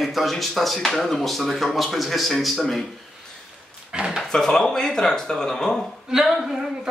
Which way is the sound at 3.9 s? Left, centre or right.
Centre.